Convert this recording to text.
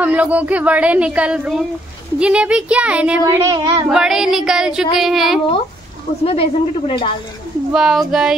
हम लोगों के बड़े निकल, जिन्हें भी क्या है ना, बड़े निकल चुके हैं। उसमें बेसन के टुकड़े डाल देना। वाह गाइस।